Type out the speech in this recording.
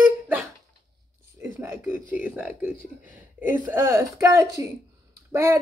No, it's not Gucci. It's not Gucci. It's Scunci. But I had